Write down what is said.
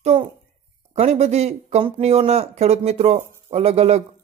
તો ઘણી બધી કંપનીઓના ખેડૂત મિત્રો અલગ અલગ.